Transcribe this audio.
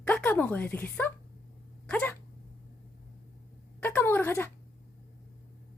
깎아 먹어야 되겠어? 가자. 깎아 먹으러 가자.